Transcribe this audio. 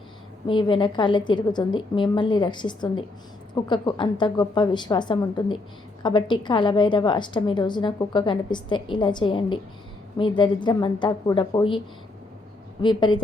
మీ వెనకాలే తిరుగుతుంది, మిమ్మల్ని రక్షిస్తుంది. కుక్కకు అంత గొప్ప విశ్వాసం ఉంటుంది. కాబట్టి కాలభైరవ అష్టమి రోజున కుక్క కనిపిస్తే ఇలా చేయండి. మీ దరిద్రం అంతా కూడా పోయి విపరీత.